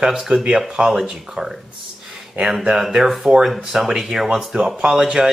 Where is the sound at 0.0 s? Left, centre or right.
Centre.